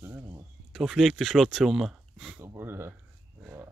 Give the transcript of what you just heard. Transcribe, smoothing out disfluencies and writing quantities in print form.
Da fliegt die Schlotze um.